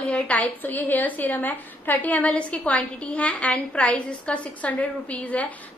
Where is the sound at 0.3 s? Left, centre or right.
Left.